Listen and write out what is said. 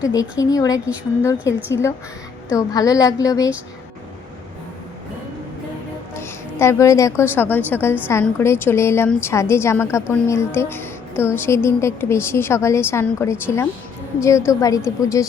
একটু দেখিনি ওরা কি সুন্দর খেলছিল, তো ভালো লাগলো বেশ। তারপরে দেখো সকাল সকাল স্নান করে চলে এলাম ছাদে জামা কাপড় মেলতে। তো সেই দিনটা একটু বেশি সকালে স্নান করেছিলাম, যেহেতু বাড়িতে পুজো।